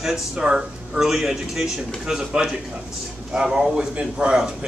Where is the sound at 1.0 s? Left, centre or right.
Centre.